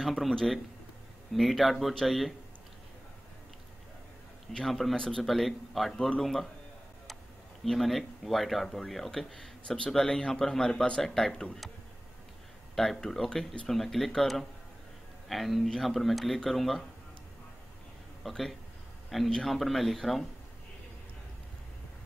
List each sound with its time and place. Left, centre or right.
0.0 s speech: centre
4.6 s speech: centre
4.9 s speech: centre
5.2 s speech: centre
5.9 s speech: centre
7.6 s speech: centre
11.3 s speech: centre
12.7 s speech: centre
15.2 s speech: centre
18.2 s a man's voice: centre